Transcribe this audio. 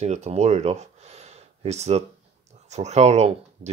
Thing that I'm worried of is that for how long